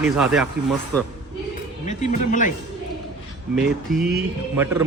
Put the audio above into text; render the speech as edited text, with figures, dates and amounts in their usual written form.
ની સાથે આખી મસ્ત. મેથી મટર મલાઈ. મેથી મટર.